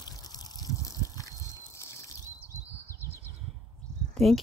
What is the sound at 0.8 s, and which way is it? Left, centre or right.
Liquid, left.